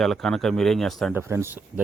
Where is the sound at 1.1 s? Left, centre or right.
Centre.